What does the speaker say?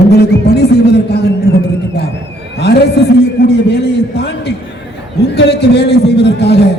உங்களுக்கு பணி செய்வதற்காக நின்று கொண்டிருக்கின்றார். அரசு செய்யக்கூடிய வேலையை தாண்டி உங்களுக்கு வேலை செய்வதற்காக.